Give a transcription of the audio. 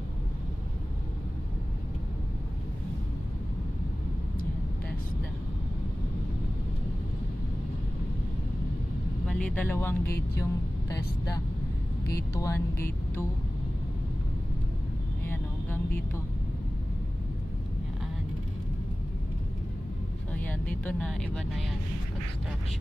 Ayan, TESDA. Bali, dalawang gate yung TESDA. Gate 1, Gate 2. Ayan o, hanggang dito. Ayan. So, yan. Dito na, iba na yan. Construction.